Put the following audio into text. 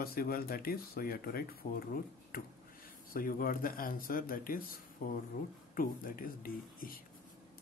Possible, that is, so you have to write 4 root 2. So you got the answer, that is 4 root 2, that is DE.